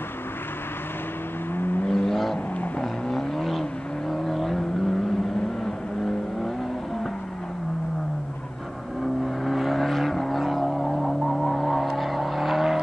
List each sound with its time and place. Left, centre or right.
1.6 s vehicle: left
1.9 s vehicle: centre
9.0 s vehicle: centre